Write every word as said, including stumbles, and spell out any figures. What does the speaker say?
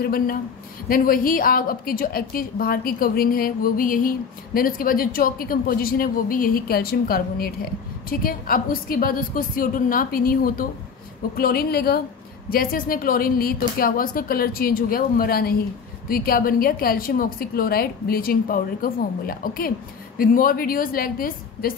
बनना। Then वही आप आपकी जो एग की बाहर की कवरिंग है वो भी यही। Then उसके बाद जो चौक की कंपोजिशन है वो भी यही कैल्शियम कार्बोनेट है, ठीक है। अब उसके बाद उसको सी ओ टू ना पीनी हो तो वो क्लोरीन लेगा। जैसे उसने क्लोरीन ली तो क्या हुआ, उसका कलर चेंज हो गया, वो मरा नहीं। तो ये क्या बन गया, calcium oxychloride bleaching powder का formula. Okay, with more videos like this just.